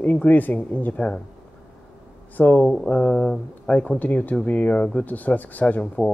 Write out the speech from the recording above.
Increasing in Japan. So I continue to be a good thoracic surgeon for